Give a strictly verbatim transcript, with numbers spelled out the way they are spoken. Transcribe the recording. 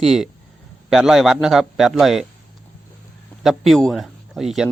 ที่ แปดร้อย วัตต์นะครับ แปดร้อย W นะเขาเขียน